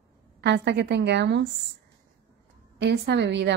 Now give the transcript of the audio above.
Hasta que tengamos esa bebida.